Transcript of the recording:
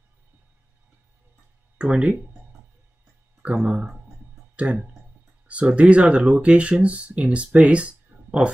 20, 10. So these are the locations in space of